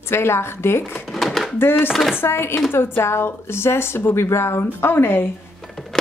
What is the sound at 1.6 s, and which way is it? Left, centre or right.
A woman's voice, left.